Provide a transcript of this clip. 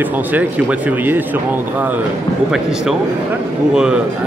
Français qui au mois de février se rendra au Pakistan pour